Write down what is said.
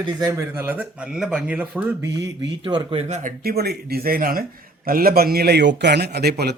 Design വരുന്നുള്ളത്. നല്ല ഭംഗിയുള്ള full beat work വരുന്ന അടിപൊളി ഡിസൈനാണ്. നല്ല ഭംഗിയുള്ള യോക്കാണ്. അതേപോലെ.